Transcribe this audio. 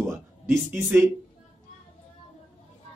Dis i se.